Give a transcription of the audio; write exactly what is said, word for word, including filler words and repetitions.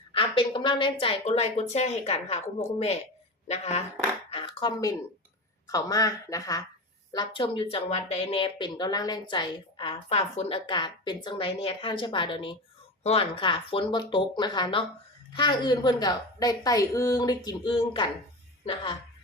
อ่ะเป็นกำลังแรงใจกดไลค์กดแชร์ให้กันค่ะ คุณพ่อคุณแม่นะคะอ่ะคอมเมนต์เข้ามานะคะ รับชมอยู่จังหวัดใดแน่เป็นกำลังแรงใจอ่าฟ้าฝนอากาศเป็นจังไดแน่ทางฉบาเดี๋ยวนี้ฮ้อนค่ะ ฝนบ่ตกนะคะเนาะทางอื่นเพิ่นก็ได้ไต่อึ่งได้กินอึ่งกันนะคะ